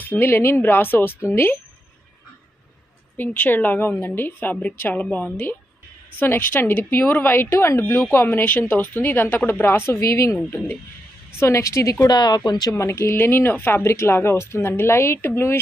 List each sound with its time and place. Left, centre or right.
0.0 s speech: left
3.2 s a woman's voice: left
12.7 s speech: left
13.8 s speech: left